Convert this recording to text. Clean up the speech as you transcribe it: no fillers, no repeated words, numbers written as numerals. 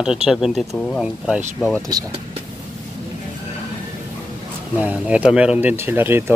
172 ang price bawat isa. Yan. Ito meron din sila rito.